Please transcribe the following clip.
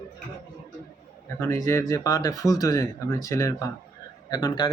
এখন এই যে যে পাটা ফুলতো যে আপনার ছেলের পা, এখন কাকে?